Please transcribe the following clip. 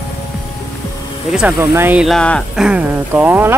Thì cái sản phẩm này là có lắp.